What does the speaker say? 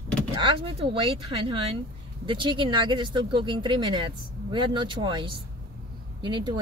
You asked me to wait, Han Han. The chicken nuggets is still cooking 3 minutes. We had no choice. You need to wait.